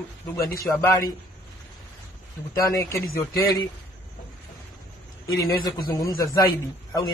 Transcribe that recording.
Ndugu waandishi wa habari, tukutane Kebs Hoteli ili niweze kuzungumza zaidi au.